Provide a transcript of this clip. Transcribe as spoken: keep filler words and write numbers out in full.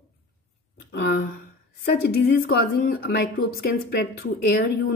Uh, such disease causing microbes can spread through air. You